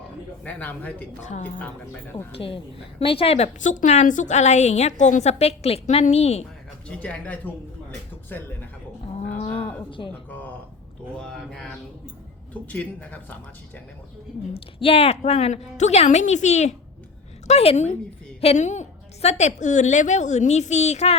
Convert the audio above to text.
แนะนำให้ติดต่อ ค่ะ ติดตามกันไปนานๆ โอเค นะครับ ไม่ใช่แบบซุกงานซุกอะไรอย่างเงี้ยโกงสเปคเหล็กนั่นนี่ ไม่ครับชี้แจงได้ทุกเหล็กทุกเส้นเลยนะครับผม อ๋อ นะครับ โอเค แล้วก็ตัวงานทุกชิ้นนะครับสามารถชี้แจงได้หมด แยกว่างั้น ทุกอย่างไม่มีฟรี ก็เห็น ไม่มีฟรี เห็น step อื่นเลเวลอื่นมีฟรีค่า